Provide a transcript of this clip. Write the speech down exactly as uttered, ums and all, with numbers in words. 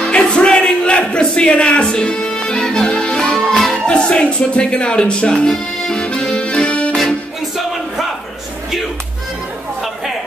It's raining leprosy and acid. The saints were taken out and shot. When someone proffers you a pear.